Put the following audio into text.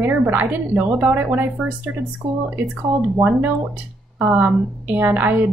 But I didn't know about it when I first started school. It's called OneNote, and I had